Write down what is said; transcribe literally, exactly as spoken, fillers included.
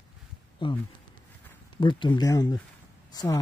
Um, ripped them down the side.